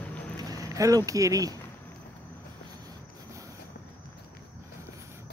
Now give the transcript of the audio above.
Hello, kitty.